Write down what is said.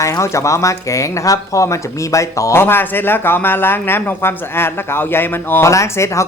เฮาจะเอามาแก๋งนะครับ เพราะมันจะมีใบตอง พอผ่าเสร็จแล้วก็เอามาล้างน้ำทำความสะอาด แล้วก็เอาใยมันออก พอล้างเสร็จเฮา